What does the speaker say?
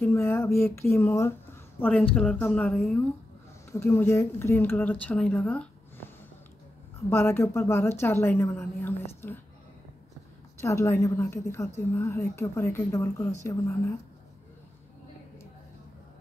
मैं अब ये क्रीम और ऑरेंज कलर का बना रही हूँ क्योंकि मुझे ग्रीन कलर अच्छा नहीं लगा। 12 के ऊपर 12, 4 लाइनें बनानी है हमें। इस तरह 4 लाइनें बना के दिखाती हूँ मैं। हर एक के ऊपर एक एक डबल क्रोशिया बनाना है।